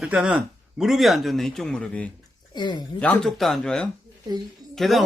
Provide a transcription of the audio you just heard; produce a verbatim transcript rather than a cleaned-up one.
일단은 무릎이 안 좋네, 이쪽 무릎이. 예, 양쪽 다 안 좋아요? 이- 계단.